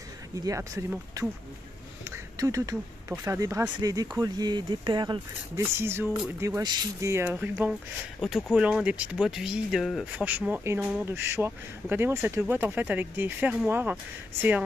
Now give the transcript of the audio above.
Il y a absolument tout. Tout, tout, tout. Pour faire des bracelets, des colliers, des perles, des ciseaux, des washi, des rubans autocollants, des petites boîtes vides. Franchement, énormément de choix. Regardez-moi cette boîte en fait avec des fermoirs. C'est